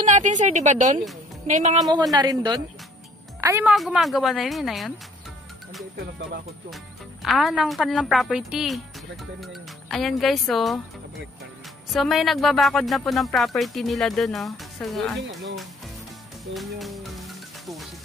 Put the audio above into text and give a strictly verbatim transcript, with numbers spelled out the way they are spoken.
Natin, sir, di ba doon? May mga mohon na rin doon? Ay, yung mga gumagawa na yun, yun na yun? Hindi, ito, nagbabakod ko. Ah, ng kanilang property. Break time ngayon. Ayan guys, oh. Break time. So may nagbabakod na po ng property nila doon, oh. So, Doon yung ano, doon yung tusik.